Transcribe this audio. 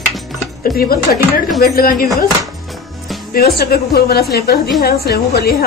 तकरीबन 30 मिनट का वेट लगाएंगे व्यूअर्स। व्यूअर्स, जब कुकर को मैंने फ्लेम पर रख दिया है, फ्लेम को कर लिया है।